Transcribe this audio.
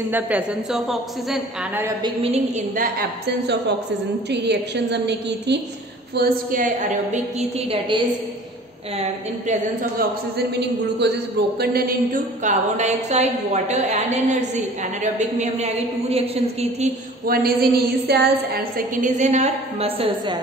In the presence of oxygen, anaerobic meaning in the absence of oxygen. Three reactions हमने की थी। First क्या है, aerobic की थी, that is in presence of oxygen meaning glucose is broken down into carbon dioxide, water and energy. Anaerobic में हमने आगे to reactions की थी, one is in yeast cells and second is in our muscle cells.